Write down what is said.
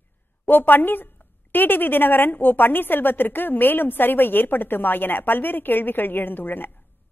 TTV Dinakaran ஓ பன்னீர்செல்வத்திற்கு மேலும் சரிவை ஏற்படுத்துமா என பல்வேறு கேள்விகள் எழுந்துள்ளன.